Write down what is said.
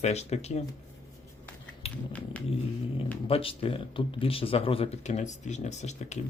Все ж таки. І бачите, тут більше загроза під кінець тижня все ж таки.